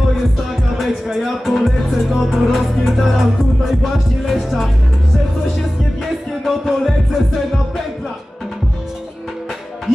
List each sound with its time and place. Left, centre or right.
0.7 s music: centre
6.4 s music: centre